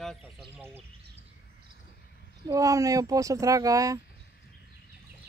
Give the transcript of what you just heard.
Asta, să nu mă urc. Doamne, eu pot să trag aia?